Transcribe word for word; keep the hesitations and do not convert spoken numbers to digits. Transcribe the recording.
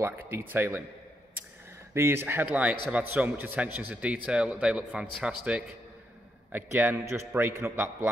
Black detailing. These headlights have had so much attention to detail, they look fantastic. Again, just breaking up that black.